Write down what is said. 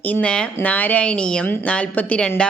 ഇന്ന് നാരായണീയം 42-ാം.